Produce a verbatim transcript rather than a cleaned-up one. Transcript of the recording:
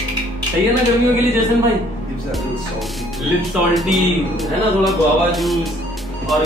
सही है ना गर्मियों के लिए जैसन भाई? Gives a little salty. Little salty है ना, थोड़ा गुआवा जूस और।